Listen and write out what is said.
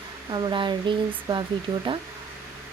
আমরা রিলস বা ভিডিওটা।